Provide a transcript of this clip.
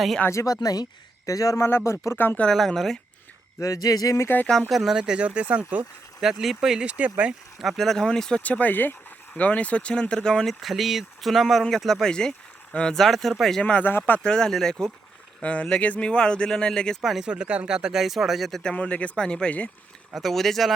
नाही, अजिबात नाही. त्याच्यावर मला भरपूर काम करायला लागणार आहे. जर जे जे मी काय काम करणार आहे त्याच्यावर ते सांगतो. त्यातली पहिली स्टेप आहे, आपल्याला गव्हाणी स्वच्छ पाहिजे. गव्हाणी स्वच्छ नंतर गव्हाणीत खाली चुना मारून घेतला पाहिजे. जाड थर पाहिजे. माझा हा पातळ झालेला आहे खूप. लगेच मी वाळू दिलं नाही, लगेच पाणी सोडलं, कारण का आता गाई सोडायच्या आहेत, त्यामुळे लगेच पाणी पाहिजे. आता उद्याच्याला.